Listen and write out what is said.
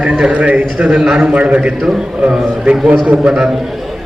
ಅಂತ ಹೇಳಿದ್ರೆ, ಈ ಚಿತ್ರದಲ್ಲಿ ನಾನು ಮಾಡಬೇಕಿತ್ತು. ಬಿಗ್ ಬಾಸ್ಗೆ ಹೋಗಿ ಬಂದ.